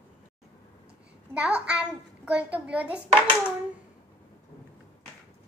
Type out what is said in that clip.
Now I'm going to blow this balloon.